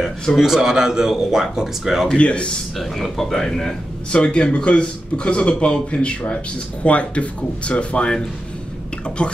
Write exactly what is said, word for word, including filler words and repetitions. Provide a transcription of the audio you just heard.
So also, I'd add a, a white pocket square. I'll give Yes. you this. I'm gonna pop that in there. So again, because because of the bold pinstripes, it's quite difficult to find a pocket.